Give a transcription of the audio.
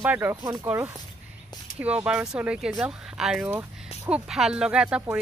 এবাৰ দৰ্শন কৰোঁ, শিৱ বাবাৰ ওচৰলৈকে যাওঁ আৰু খুব ভাল লগা এটা।